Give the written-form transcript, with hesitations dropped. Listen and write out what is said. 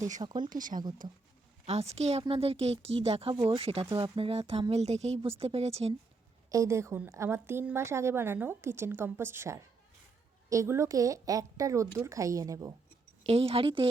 সকলকে স্বাগত। আজকে আপনাদেরকে কি দেখাবো সেটা তো আপনারা থাম্বনেল দেখেই বুঝতে পেরেছেন। এই দেখুন, আমার 3 মাস আগে বানানো কিচেন কম্পোস্ট সার। এগুলোকে একটা রোদ্দুর খাইয়ে নেব। এই হাঁড়িতে।